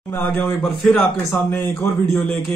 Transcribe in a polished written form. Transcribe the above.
मैं आ गया हूँ एक बार फिर आपके सामने एक और वीडियो लेके।